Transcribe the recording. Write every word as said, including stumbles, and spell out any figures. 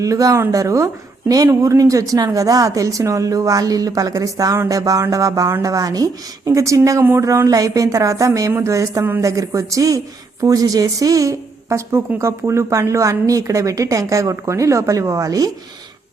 ఫుల్గా ఉండరు. నేను ఊరు నుంచి వచ్చినాను కదా, తెలిసిన వాళ్ళు వాళ్ళ ఇల్లు పలకరిస్తూ ఉండే, బాగుండవా బాగుండవా అని. ఇంకా చిన్నగా మూడు రౌండ్లు అయిపోయిన తర్వాత మేము ధ్వజస్తంభం దగ్గరికి వచ్చి పూజ చేసి పసుపు కుంకుమ పూలు పండ్లు అన్నీ ఇక్కడ పెట్టి టెంకాయ కొట్టుకొని లోపలికి పోవాలి.